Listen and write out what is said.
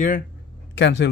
Here, cancel.